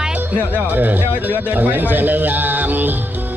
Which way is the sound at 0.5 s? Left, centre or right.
Right.